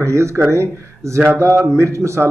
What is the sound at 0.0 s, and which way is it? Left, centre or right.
A man's voice, right.